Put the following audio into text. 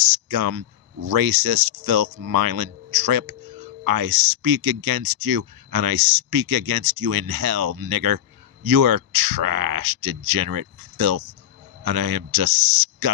Scum, racist, filth, Milyn Tripp. I speak against you, and I speak against you in hell, nigger. You are trash, degenerate filth, and I am disgusted.